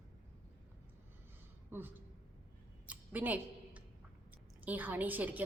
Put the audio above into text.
പിന്നെ ഈ ഹണി ശരിക്കും.